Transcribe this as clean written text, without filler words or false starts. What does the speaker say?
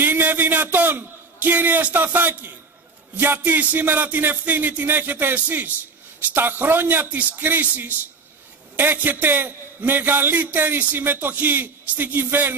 Είναι δυνατόν, κύριε Σταθάκη, γιατί σήμερα την ευθύνη την έχετε εσείς. Στα χρόνια της κρίσης έχετε μεγαλύτερη συμμετοχή στην κυβέρνηση.